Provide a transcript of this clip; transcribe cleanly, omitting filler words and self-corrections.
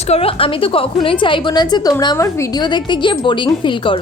করো, আমি তো কখনোই চাইবো না যে তোমরা আমার ভিডিও দেখতে গিয়ে বোরিং ফিল করো।